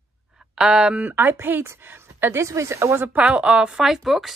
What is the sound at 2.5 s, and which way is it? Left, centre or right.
Speech, right.